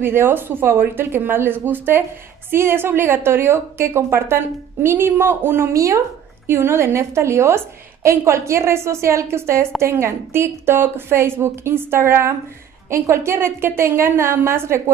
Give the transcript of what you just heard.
Videos, su favorito, el que más les guste. Sí, es obligatorio que compartan mínimo uno mío y uno de Neftali Oz en cualquier red social que ustedes tengan, TikTok, Facebook, Instagram, en cualquier red que tengan, nada más recuerden.